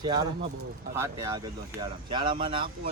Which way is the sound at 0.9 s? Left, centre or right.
Centre.